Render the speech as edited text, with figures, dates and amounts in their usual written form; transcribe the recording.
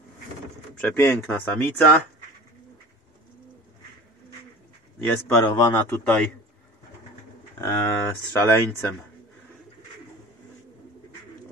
Przepiękna samica. Jest parowana tutaj z szaleńcem.